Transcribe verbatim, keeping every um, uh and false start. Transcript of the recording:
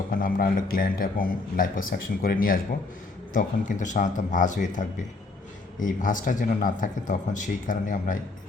যখন আমরা গ্ল্যান্ড এবং লাইপোসাকশন করে নিয়ে আসবো, তখন কিন্তু সাধারণত ভাঁজ হয়ে থাকবে। এই ভাঁজটা যেন না থাকে, তখন সেই কারণে আমরা।